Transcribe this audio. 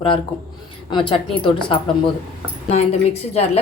இருக்கும் நம்ம சட்னி தொட்டு சாப்பிடும்போது. நான் இந்த மிக்ஸி ஜாரில்.